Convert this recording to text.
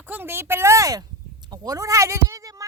ครึ่งดีไปเลย โอ้โหหนูถ่ายดีๆสิมา